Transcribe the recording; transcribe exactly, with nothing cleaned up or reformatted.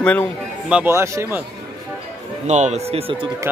Comendo um, uma bolacha aí, mano. Nova, esqueça tudo.